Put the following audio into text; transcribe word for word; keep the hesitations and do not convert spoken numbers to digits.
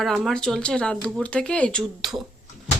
আর আমার চলছে রাত দুপুর থেকে এই যুদ্ধ।